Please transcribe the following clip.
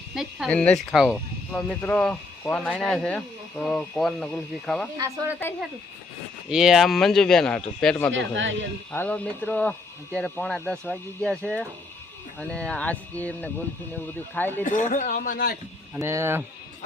એને નથી ખાવો. ચાલો મિત્રો, કોન આણ્યા છે તો કોન ને ગુલ્ફી ખાવા. આ સોળા તારી હાટું. એ આમ મંજુબેન હતું, પેટમાં દુખે. હાલો મિત્રો, અત્યારે 9:45 વાગી ગયા છે અને આઈસ્ક્રીમ ને ગુલ્ફી ને એવું બધું ખાઈ લીધું અને.